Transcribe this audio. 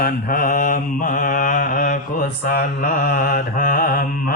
dhammā, akusalā dhammā.